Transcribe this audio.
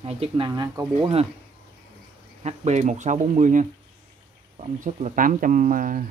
Hai chức năng ha, có búa ha. HP 1640 ha. Công suất là 800.